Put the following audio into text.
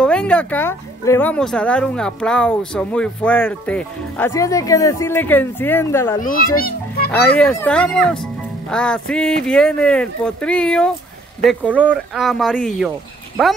Venga acá, le vamos a dar un aplauso muy fuerte. Así es de que decirle que encienda las luces. Ahí estamos. Así viene el potrillo de color amarillo. Vamos.